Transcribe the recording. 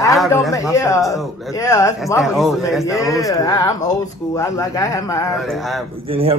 Ivory don't make, yeah. Soap. Yeah, that's mama used to make. Yeah, I'm old school. I have my Ivory. Ivory. Didn't have.